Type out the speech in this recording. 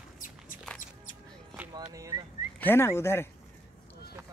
माँ नहीं है ना? है ना उधर।